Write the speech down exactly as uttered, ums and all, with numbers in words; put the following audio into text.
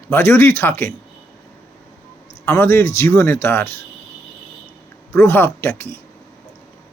বা যদি থাকেন, আমাদের জীবনে তার প্রভাবটা কি?